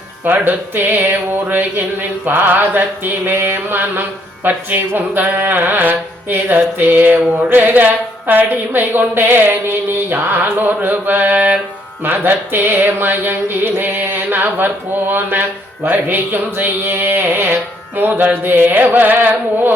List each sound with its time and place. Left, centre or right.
0.3 s music: right